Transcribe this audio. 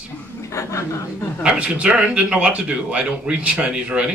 I was concerned, didn't know what to do. I don't read Chinese writing.